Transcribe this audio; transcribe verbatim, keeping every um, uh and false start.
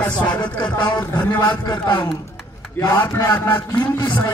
स्वागत करता हूं और धन्यवाद करता हूं कि आपने अपना कीमती समय।